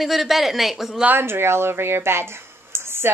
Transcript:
To go to bed at night with laundry all over your bed. So.